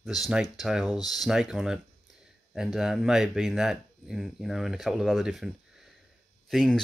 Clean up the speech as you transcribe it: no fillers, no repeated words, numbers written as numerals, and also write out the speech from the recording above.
the SnakeTail's snake on it, and it may have been that in, you know, in a couple of other different things.